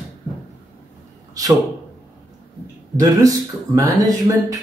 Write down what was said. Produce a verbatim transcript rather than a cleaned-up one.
So, the risk management